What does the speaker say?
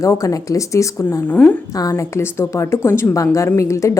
ఒక నెక్లెస్ తీసుకున్నాను. ఆ నెక్లెస్తో పాటు కొంచెం బంగారం మిగిలితే.